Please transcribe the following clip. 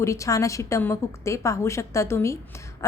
पुरी छान अशी टम्म फुगते, पाहू शकता तुम्ही.